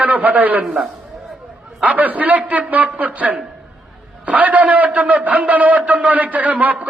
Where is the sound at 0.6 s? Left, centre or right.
Centre.